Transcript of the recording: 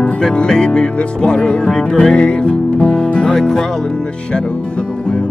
That laid me this watery grave. Now I crawl in the shadows of the